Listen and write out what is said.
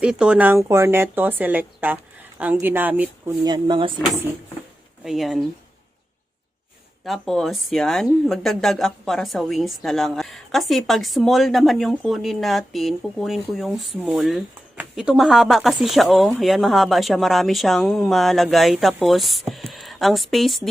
Ito ng Cornetto Selecta ang ginamit ko niyan, mga sisi. Ayan. Tapos, yan, magdagdag ako para sa wings na lang. Kasi pag small naman yung kunin natin, kukunin ko yung small. Ito mahaba kasi siya, oh. Ayan, mahaba siya. Marami siyang malagay. Tapos, ang space.